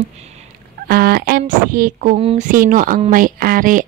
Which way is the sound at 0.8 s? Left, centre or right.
Right.